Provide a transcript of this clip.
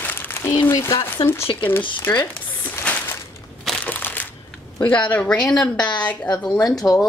And we've got some chicken strips. We got a random bag of lentils.